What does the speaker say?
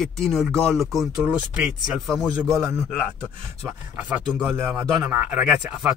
Il gol contro lo Spezia, il famoso gol annullato. Insomma, ha fatto un gol della Madonna, ma ragazzi, ha fatto